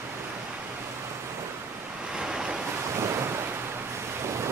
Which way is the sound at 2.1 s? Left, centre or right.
Centre.